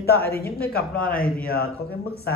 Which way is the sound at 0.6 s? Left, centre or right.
Left.